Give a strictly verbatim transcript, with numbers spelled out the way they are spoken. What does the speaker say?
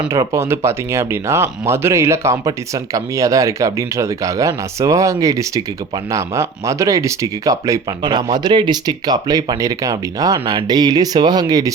பண்ணுறப்போ வந்து பார்த்தீங்க அப்படின்னா மதுரையில் காம்படிஷன் கம்மியாக தான் இருக்குது அப்படின்றதுக்காக நான் சிவகங்கை டிஸ்ட்ரிக்ட்டுக்கு பண்ணாமல் மதுரை டிஸ்ட்ரிக்ட்டுக்கு அப்ளை பண்ணுறேன். நான் மதுரை டிஸ்ட்ரிக்ட்க்கு அப்ளை பண்ணியிருக்கேன் அப்படின்னா நான் டெய்லி சிவகங்கை.